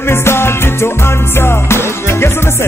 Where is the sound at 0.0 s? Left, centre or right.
Left.